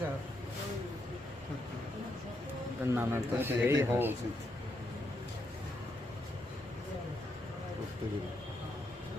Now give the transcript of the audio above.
নানা তো সেই হওয়া উচিত প্রত্যেকেরই।